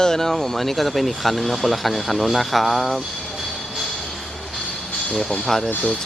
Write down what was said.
นะครับผมอันนี้ก็จะเป็นอีกคันหนึ่งนะคนละคันกับคันนู้นนะครับ นี่ผมพาเดินดู